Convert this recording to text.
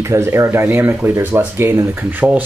Because aerodynamically there's less gain in the control.